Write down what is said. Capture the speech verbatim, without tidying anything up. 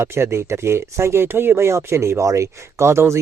ဖြစ်သည့်တဖြင့်ဆိုင်ကယ်ထွက်၍မရဖြစ်နေပါတယ်။ကားသုံးစီး။